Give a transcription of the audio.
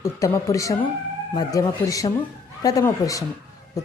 ఉత్తమ పురుషము, మధ్యమ పురుషము, ప్రథమ పురుషము.